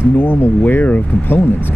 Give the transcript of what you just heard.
Normal wear of components.